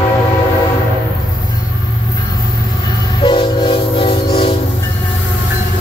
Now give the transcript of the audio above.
(no speech)